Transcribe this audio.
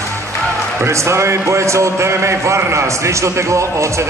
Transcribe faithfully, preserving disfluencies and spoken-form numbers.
Представям боеца от М М А Варна с лично тегло от.